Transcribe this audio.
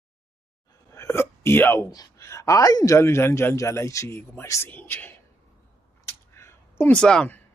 Yawu. Hayi, njalo njalo njalo njalo, ayijiki uma isinje. Umsamo.